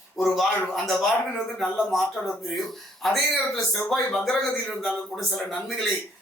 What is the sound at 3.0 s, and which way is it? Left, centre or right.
Speech, centre.